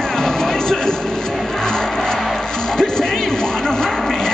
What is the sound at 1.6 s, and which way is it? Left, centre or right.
Music, left.